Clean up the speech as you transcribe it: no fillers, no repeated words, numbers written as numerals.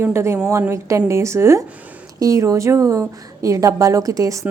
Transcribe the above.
ఉంటుందేమో 1 week 10 days. ఈరోజు ఈ డబ్బాలోకి తీస్తున్నాను.